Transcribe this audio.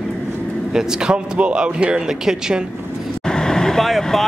It's comfortable out here in the kitchen. You buy a